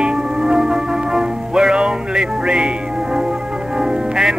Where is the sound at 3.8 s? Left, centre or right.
Centre.